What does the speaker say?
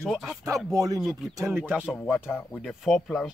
So after boiling it with 10 liters of water with the 4 plants.